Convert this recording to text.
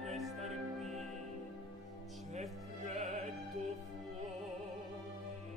Restare qui, c'è freddo fuori.